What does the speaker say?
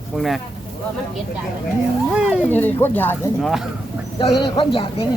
มึงแน่ ว่ามันเก็ดจาน นี่คนอยากเห็น เนาะ เจ้าเห็นคนอยากเห็น